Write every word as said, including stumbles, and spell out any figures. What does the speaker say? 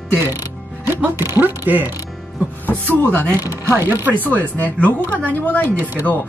って、え、待って、これって、そうだね。はい、やっぱりそうですね。ロゴが何もないんですけど、